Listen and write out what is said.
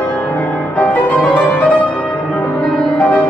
(no speech)